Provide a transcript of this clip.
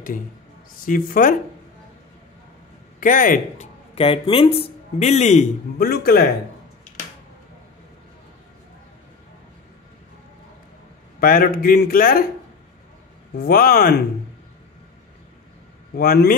C for cat. Cat means billy, blue color. Parrot green color, 1. 1 means